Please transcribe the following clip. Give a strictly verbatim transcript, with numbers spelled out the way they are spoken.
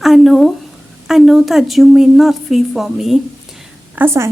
I know I know that you may not feel for me as I.